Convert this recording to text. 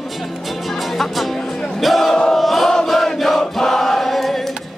No woman, no pie.